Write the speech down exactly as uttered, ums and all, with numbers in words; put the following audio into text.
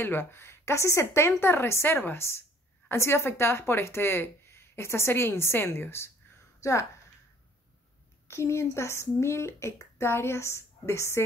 Casi setenta reservas han sido afectadas por este, esta serie de incendios. O sea, quinientas mil hectáreas de selva.